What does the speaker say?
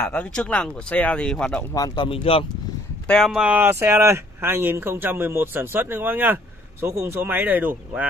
Các cái chức năng của xe thì hoạt động hoàn toàn bình thường. Tem xe đây, 2011 sản xuất nha các bác nhá. Số khung số máy đầy đủ và.